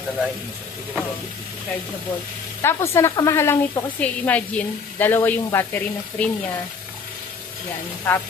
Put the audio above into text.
Dalahin mo siya. Pwede mo siyang bitbitin. Chargeable. Tapos sa nakamahal lang nito kasi imagine, dalawa yung battery na free niya. Yan. Tapos,